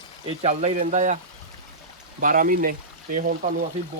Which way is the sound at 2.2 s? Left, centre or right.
Right.